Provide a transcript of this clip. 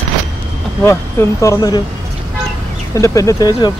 വാ, ഇതൊന്ന് തുറന്നൊരു എന്റെ പെണ്ണ് തേച്ച്.